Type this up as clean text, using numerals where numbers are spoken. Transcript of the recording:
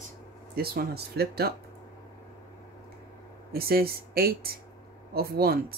This one has flipped up. It says 8 of Wands.